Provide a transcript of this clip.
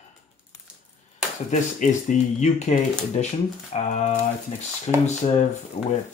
So this is the UK edition. It's an exclusive with